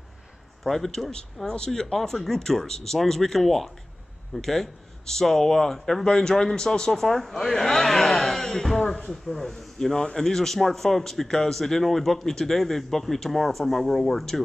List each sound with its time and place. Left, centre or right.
0.7 s a man's voice: centre
1.1 s speech: centre
1.7 s a man's voice: centre